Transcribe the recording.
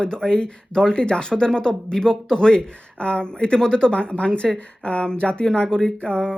এই দলটি জাসদের মতো বিভক্ত হয়ে ইতিমধ্যে তো ভাঙছে। জাতীয় নাগরিক।